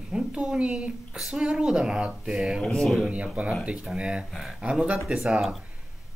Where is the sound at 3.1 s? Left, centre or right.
Right.